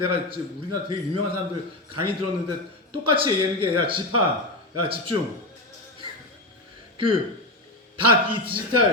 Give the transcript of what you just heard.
내가 이제 우리나라 되게 유명한 사람들 강의 들었는데 똑같이 얘기하는 게 야 지판, 야 집중. 그 다 이 디지털.